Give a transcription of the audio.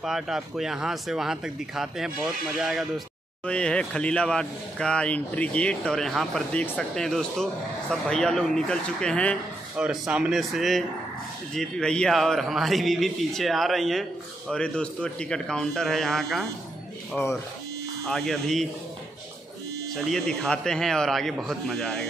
Part आपको यहाँ से वहाँ तक दिखाते हैं, बहुत मज़ा आएगा दोस्तों। तो ये है खलीलाबाद का एंट्री गेट और यहाँ पर देख सकते हैं दोस्तों सब भैया लोग निकल चुके हैं और सामने से जेपी भैया और हमारी बीवी पीछे आ रही हैं। और ये दोस्तों टिकट काउंटर है यहाँ का और आगे अभी चलिए दिखाते हैं और आगे बहुत मज़ा आएगा।